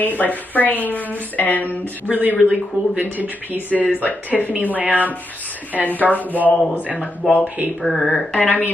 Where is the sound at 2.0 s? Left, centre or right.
Right.